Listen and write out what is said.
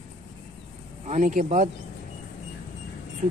आने के बाद।